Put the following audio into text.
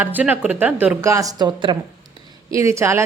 అర్జునకృత దుర్గా స్తోత్రము. ఇది చాలా